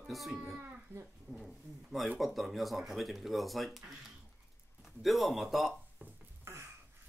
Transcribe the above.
安いね。ね。うん。まあよかったら皆さん食べてみてください。ではまた。